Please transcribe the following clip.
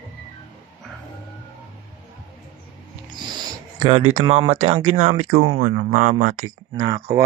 Kaya dito mga kamatik, ang ginamit ko mga kamatik na